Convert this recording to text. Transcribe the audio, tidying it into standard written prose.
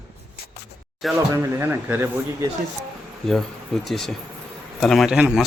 ચાલો ફેમિલી, હે ને ઘરે પહોંચી ગયા છીએ. જો ઊંચી છે તારા માટે હે ને મસ્ત.